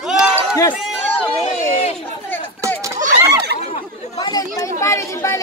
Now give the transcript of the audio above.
Yes! Invalid, invalid, invalid.